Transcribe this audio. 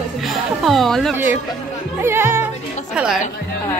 Oh, I love you. Yeah. Hello.